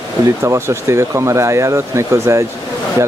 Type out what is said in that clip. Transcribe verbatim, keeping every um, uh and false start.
Ül itt a Vasas té vé kamerái előtt, méghozzá egy